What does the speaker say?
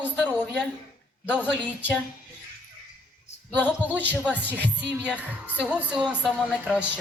Здоров'я, довголіття, благополуччя в ваших сім'ях, всього-всього вам самого найкращого.